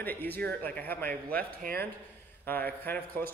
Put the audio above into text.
It easier, like I have my left hand kind of close.